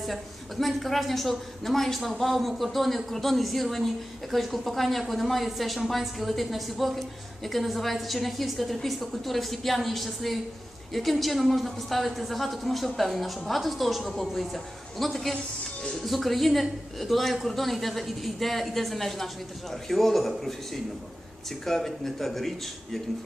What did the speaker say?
От в мене таке враження, що немає шлагбауму, кордони зірвані, як кажуть, ковпака ніякого немає, це шампанське летить на всі боки, яке називається черняхівська, трипільська культура, всі п'яні і щасливі. Яким чином можна поставити загату, тому що я впевнена, що багато з того, що викопується, воно таки з України долає кордони, йде за межі нашої держави. Археолога професійного цікавить не так річ, як інформація.